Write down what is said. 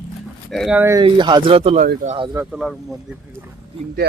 এখানে এই হাজরাতলার, এটা হাজরাতলার মন্দির, এগুলো তিনটে।